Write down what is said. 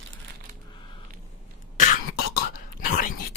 韓国海苔に。